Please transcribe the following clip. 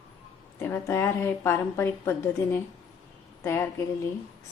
तेव्हा तयार आहे पारंपरिक पद्धतीने तयार केलेली.